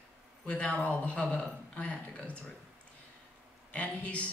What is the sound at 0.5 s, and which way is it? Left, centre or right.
Speech, left.